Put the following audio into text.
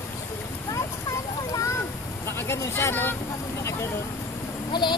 Nakaganon siya, no? Nakaganon. Alin?